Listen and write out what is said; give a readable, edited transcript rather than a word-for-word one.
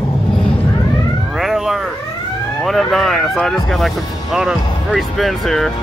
Red alert. 1 of 9. So I just got like some auto free spins here.